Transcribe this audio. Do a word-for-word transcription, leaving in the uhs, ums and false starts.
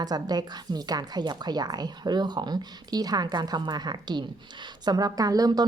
จะได้มีการขยับขยายเรื่องของที่ทางการทำมาหากินสำหรับการเริ่มต้น